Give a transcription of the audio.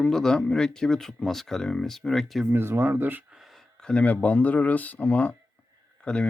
Durumda da mürekkebi tutmaz kalemimiz. Mürekkebimiz vardır. Kaleme bandırırız ama kalemi.